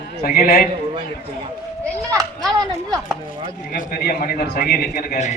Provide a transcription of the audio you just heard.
சகிலே, மிகப்பெரிய மனிதர் சகில் எங்க இருக்காரு?